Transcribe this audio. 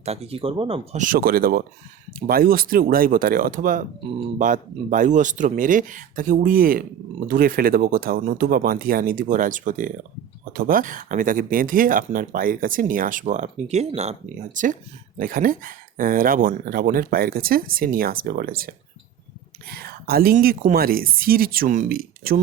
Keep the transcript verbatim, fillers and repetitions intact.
তাকে কি করবো না ভস্ম করে দেবো। বায়ু অস্ত্রে উড়াইব তারে, অথবা বা বায়ু অস্ত্র মেরে তাকে উড়িয়ে দূরে ফেলে দেবো কোথাও। নতুবা বাঁধিয়া আনি দিব রাজপথে, অথবা আমি তাকে বেঁধে আপনার পায়ের কাছে নিয়ে আসবো। আপনি কে? না আপনি হচ্ছে এখানে রাবণ, রাবণের পায়ের কাছে সে নিয়ে আসবে বলেছে। আলিঙ্গি কুমারে শির চুম্বি চুম্বি।